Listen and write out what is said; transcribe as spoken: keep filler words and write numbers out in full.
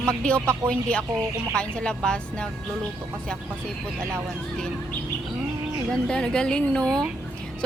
Mag-day off ako, hindi ako kumakain sa labas. Nagluluto kasi ako kasi food allowance din. Ah, ganda, galing, no?